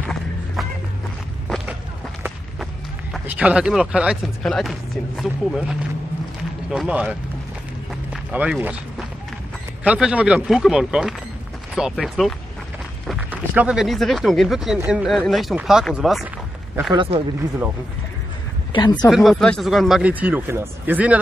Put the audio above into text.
Ich kann halt immer noch keine Items ziehen. Das ist so komisch. Nicht normal. Aber gut. Kann vielleicht auch mal wieder ein Pokémon kommen. Zur Abwechslung. Ich glaube, wenn wir in diese Richtung gehen, wirklich in Richtung Park und sowas. Ja, komm, lass mal über die Wiese laufen. Ganz verboten. Finden wir vielleicht sogar ein Magnetilo, Kinders. Wir sehen ja,